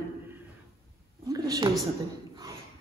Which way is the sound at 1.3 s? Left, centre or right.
Centre.